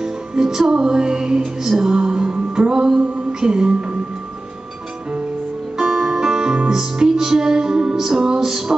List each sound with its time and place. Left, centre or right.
0.0 s music: centre
5.9 s music: centre